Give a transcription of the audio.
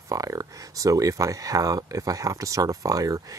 fire. So if I have to start a fire,